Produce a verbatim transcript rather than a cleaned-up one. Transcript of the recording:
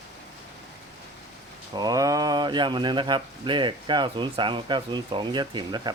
ขอย่ามันนึงนะครับ เลข เก้าศูนย์สาม กับ เก้าศูนย์สองยะถิ่มนะครับ